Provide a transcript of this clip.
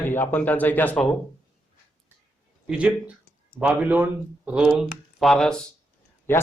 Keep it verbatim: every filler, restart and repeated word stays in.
आपण त्यांचा इतिहास पाहू. इजिप्त, बाबिलोन, रोम, फारस या.